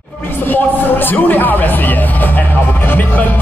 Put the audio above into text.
Support to the RSAF and our commitment.